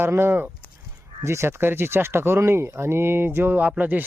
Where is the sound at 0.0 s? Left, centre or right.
Right.